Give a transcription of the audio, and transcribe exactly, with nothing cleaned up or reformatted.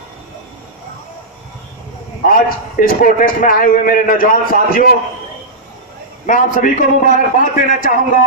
आज इस प्रोटेस्ट में आए हुए मेरे नौजवान साथियों, मैं आप सभी को मुबारकबाद देना चाहूंगा।